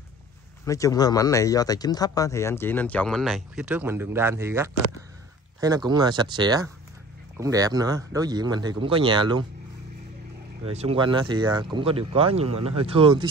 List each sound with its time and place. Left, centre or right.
0.7 s speech: centre
10.6 s speech: centre